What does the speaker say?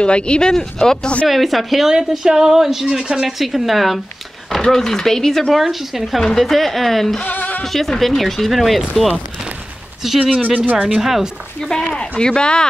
Like even, oops. Anyway, we saw Kaylee at the show, and she's gonna come next week when Rosie's babies are born. She's gonna come and visit, and she hasn't been here. She's been away at school. So she hasn't even been to our new house. You're back. You're back.